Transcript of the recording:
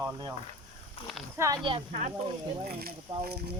แล้ว ชาแยกหาตัว ไว้ในกระเป๋า